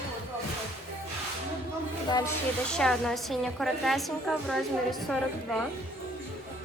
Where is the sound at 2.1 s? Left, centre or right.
Centre.